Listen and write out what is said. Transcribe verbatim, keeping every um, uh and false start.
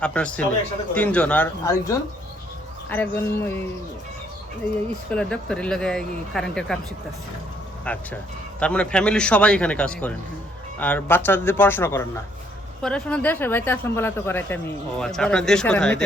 আপনার ছেলে, তিনজন। আর আরেকজন? আরেকজন ওই এই স্কুলের ডক্টরের লগে এই কারেন্টের কাম শিখতেছে। আচ্ছা, তার মানে ফ্যামিলির সবাই এখানে কাজ করেন। আর বাচ্চাদের পড়াশোনা করেন না? পড়াশোনা দেশে বাড়িতে আসলাম বলা তো করাইতে আমি। ও আচ্ছা, আপনার দেশ কোথায়?